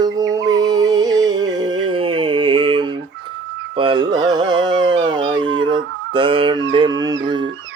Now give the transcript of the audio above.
பல்லாயிரத்தாண்டென்று.